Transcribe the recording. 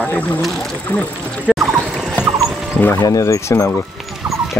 ल यहाँनिर एकछिन हाम्रो।